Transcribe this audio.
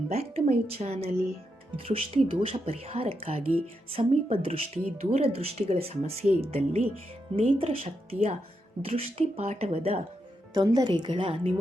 Back to my channel. ದೃಷ್ಟಿ ದೋಷ ಪರಿಹಾರಕ್ಕಾಗಿ ಸಮೀಪ ದೃಷ್ಟಿ, ದೂರದೃಷ್ಟಿಗಳ ಸಮಸ್ಯೆ ಇದ್ದಲ್ಲಿ ನೇತ್ರಶಕ್ತಿಯ ದೃಷ್ಟಿಪಾಟವದ ತೊಂದರೆಗಳ.